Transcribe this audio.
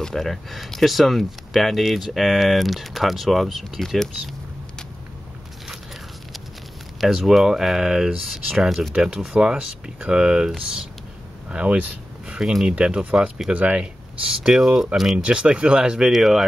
Better. Just some band-aids and cotton swabs, Q-tips, as well as strands of dental floss, because I always freaking need dental floss, because I still, I mean, just like the last video, I